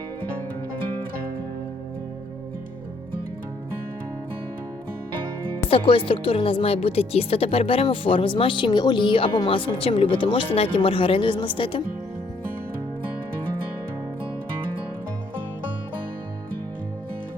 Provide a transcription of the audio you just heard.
З такої структури у нас має бути тісто. Тепер беремо форму, змащуємо її олією або маслом, чим любите, можете навіть і маргариною змастити.